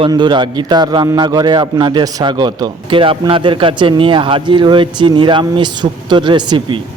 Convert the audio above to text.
বন্ধুরা, গীতার রান্নাঘরে আপনাদের স্বাগত। আপনাদের কাছে নিয়ে হাজির হয়েছি নিরামিষ শুক্তোর রেসিপি।